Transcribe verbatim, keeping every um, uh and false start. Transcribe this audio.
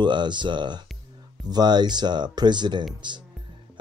As uh, vice uh, president.